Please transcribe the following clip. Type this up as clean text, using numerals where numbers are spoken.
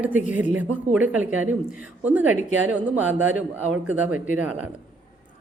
അടുത്തേക്ക് വരില്ല. അപ്പോൾ കൂടെ കളിക്കാനും ഒന്ന് കടിക്കാനും ഒന്ന് മാന്താനും അവൾക്കിതാ പറ്റിയൊരാളാണ്.